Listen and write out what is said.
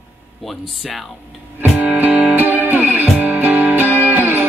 One sound.